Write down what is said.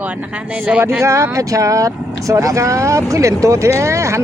ก่อนนะคะหลายๆ สวัสดีครับ ท่านเนาะ แอดชาร์ตสวัสดีครับ คือเล่นตัวแท้หัน